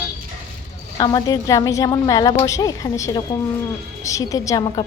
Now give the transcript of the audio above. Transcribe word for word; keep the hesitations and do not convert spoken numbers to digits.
আমাদের গ্রামে যেমন মেলা বসে, এখানে সেরকম শীতের জামা কাপড়।